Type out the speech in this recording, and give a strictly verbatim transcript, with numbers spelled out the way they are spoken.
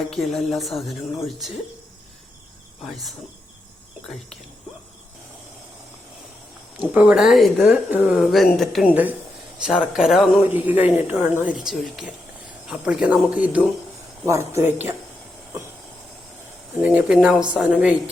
ബാക്കിയുള്ള എല്ലാ സാധനങ്ങളും ഒഴിച്ച് പായസം കഴിക്കാം. ഇപ്പോൾ ഇവിടെ ഇത് വെന്തിട്ടുണ്ട്. ശർക്കര ഒന്ന് ഉരുകി കഴിഞ്ഞിട്ട് വേണം അരിച്ചൊഴിക്കാൻ. അപ്പോഴേക്കും നമുക്ക് ഇതും വറുത്ത് വെക്കാം. അല്ലെങ്കിൽ പിന്നെ അവസാനം വെയിറ്റ്.